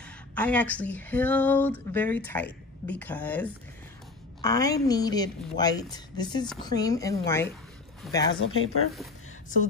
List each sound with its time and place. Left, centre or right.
0.0 s a woman's voice: centre
8.4 s speech: left